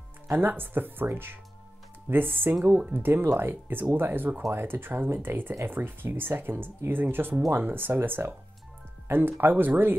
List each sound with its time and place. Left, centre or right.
0.3 s speech: right